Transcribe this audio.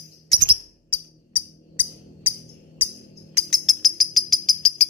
(no speech)